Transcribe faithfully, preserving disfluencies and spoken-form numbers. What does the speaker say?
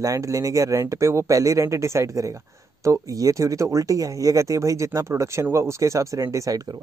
Land लेने गया rent पे, वो पहले ही रेंट डिसाइड करेगा। तो ये थ्योरी तो उल्टी है, ये कहती है भाई जितना प्रोडक्शन हुआ उसके हिसाब से रेंट डिसाइड करो।